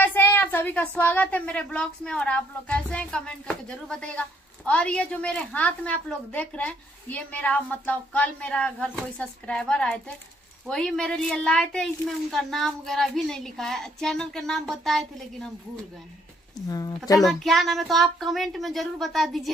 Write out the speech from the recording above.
कैसे हैं आप सभी का स्वागत है मेरे ब्लॉग्स में। और आप लोग कैसे हैं कमेंट करके जरूर बताइएगा। और ये जो मेरे हाथ में आप लोग देख रहे हैं, ये मेरा मतलब कल मेरा घर कोई सब्सक्राइबर आए थे, वही मेरे लिए लाए थे। इसमें उनका नाम वगैरह भी नहीं लिखा है, चैनल का नाम बताए थे लेकिन हम भूल गए हैं। हाँ, पता ना क्या नाम है, तो आप कमेंट में जरूर बता दीजिए।